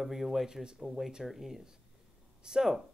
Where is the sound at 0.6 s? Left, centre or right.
Right.